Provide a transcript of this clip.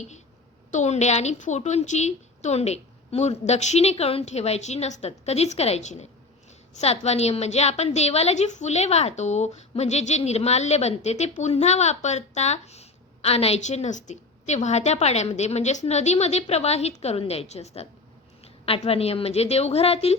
तोंडे आणि फोटोंची तोंडे दक्षिणेकडून ठेवायची नसतात, कधीच करायची नाही. सातवा नियम म्हणजे आपण देवाला जी फुले वाहतो, म्हणजे जे निर्माल्य बनते, ते पुन्हा वापरता आणायचे नसते. ते वाहत्या पाण्यामध्ये म्हणजेच नदीमध्ये प्रवाहित करून द्यायचे असतात. आठवा नियम म्हणजे देवघरातील